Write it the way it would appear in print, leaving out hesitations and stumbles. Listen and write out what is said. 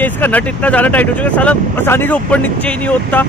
इसका नट इतना ज्यादा टाइट हो चुका है साला आसानी से ऊपर नीचे ही नहीं होता।